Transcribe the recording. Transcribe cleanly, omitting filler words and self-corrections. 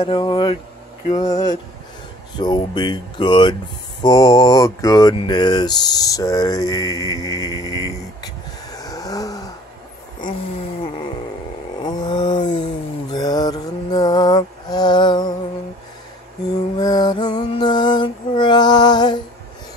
Or good. So be good for goodness sake. You better not pout. You better not cry.